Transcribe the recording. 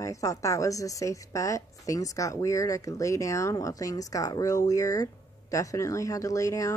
I thought that was a safe bet. Things got weird, I could lay down while things got real weird. Definitely had to lay down.